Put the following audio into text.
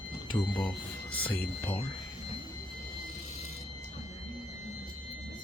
Tomb of Saint Paul.